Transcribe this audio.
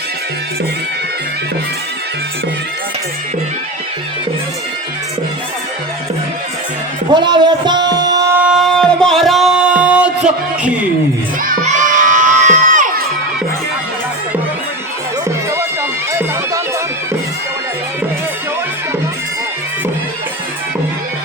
बोला वेताळ महाराज की.